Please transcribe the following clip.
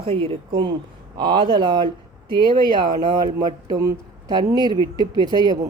இருக்கும். ஆதலால் தேவையானால் மட்டும் தண்ணீர் விட்டு பிசையவும்.